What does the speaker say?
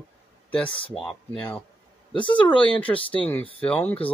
Death Swamp. Now, this is a really interesting film because,